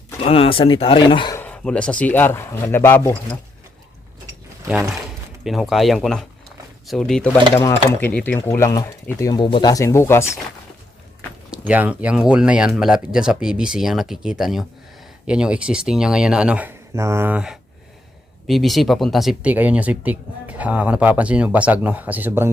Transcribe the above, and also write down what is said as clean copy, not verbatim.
Mga sanitary, no, mula sa CR hanggang lababo, no. Yan, pinahukayan ko na. So dito banda mga kamukil, ito yung kulang, no. Ito yung bubutasin bukas. Yang wall na yan, malapit dyan sa PVC, yung nakikita nyo. Yan yung existing niya ngayon na ano, na PVC papuntang septic. Ayun yung septic. Kung napapansin nyo, basag, no, kasi sobrang